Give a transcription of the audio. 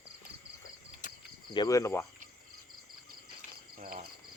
เดี๋ยวเอื้อนหรอวะ ไม่เอา